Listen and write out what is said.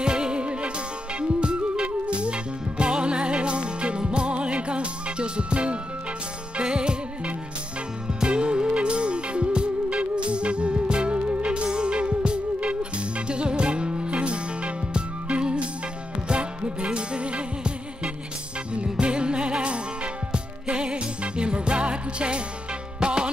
Ooh, all night long till the morning comes, just a groove, baby. Ooh, just a rock, rock me, baby, in the midnight hour, yeah, in my rocking chair. All